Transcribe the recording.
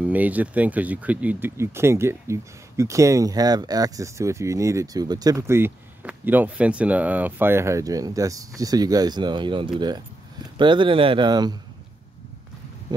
Major thing, because you can have access to it if you needed to, but typically you don't fence in a fire hydrant. That's just so you guys know, you don't do that. But other than that,